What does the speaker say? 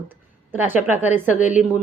तर अशा प्रकारे सगळे लिंबू.